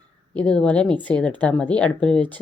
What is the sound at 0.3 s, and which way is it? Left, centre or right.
Speech, centre.